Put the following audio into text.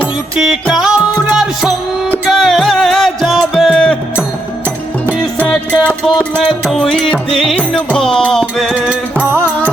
কি কাউরার সঙ্গে যাবে, মিশে কে বলে দুই দিন ভবে।